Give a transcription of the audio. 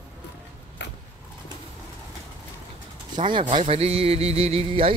Sáng là khỏi phải đi ấy.